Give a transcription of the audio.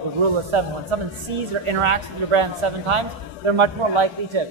The rule of seven. When someone sees or interacts with your brand 7 times, they're much more likely to